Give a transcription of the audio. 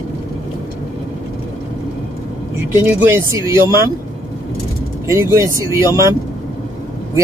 Can you go and sit with your mom? Can you go and sit with your mom? We